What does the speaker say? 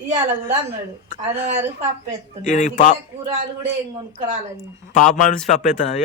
ఇవాళ కూడా అన్నాడు, అన్నవారు పప్పు ఎత్తున్నా. కూరగాయలు కూడా ఏం కొనుక్కరాలని. పాప మనిషి పప్పు ఎత్తాను.